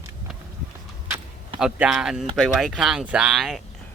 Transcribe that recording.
เอาจานไปไว้ข้างซ้าย